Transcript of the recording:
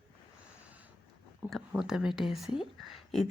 ఇంకా మూత పెట్టేసి ఇది.